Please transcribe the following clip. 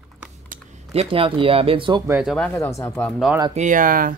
Tiếp theo thì bên shop về cho bác cái dòng sản phẩm đó là cái.